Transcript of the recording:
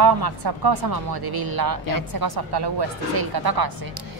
Laamalt saab ka samamoodi villa, et see kasvab talle uuesti selga tagasi.